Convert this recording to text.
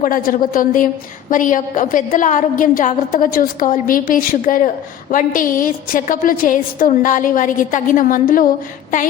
కూడా జరుగుతుంది. మరి యొక్క పెద్దల ఆరోగ్యం జాగ్రత్తగా చూసుకోవాలి. బీపీ, షుగర్ వంటి చెకప్లు చేస్తూ ఉండాలి. వారికి తగిన మందులు టైం.